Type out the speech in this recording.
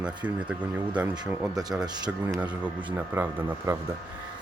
Na filmie tego nie uda mi się oddać, ale szczególnie na żywo budzi naprawdę, naprawdę.